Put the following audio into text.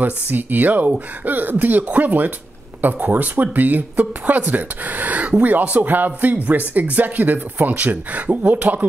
A CEO. The equivalent, of course, would be the president. We also have the risk executive function. We'll talk a